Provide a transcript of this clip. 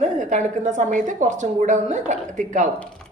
തണുക്കുന്ന സമയത്ത് കുറച്ചും കൂടെ ഒന്ന് തിക്കാവും.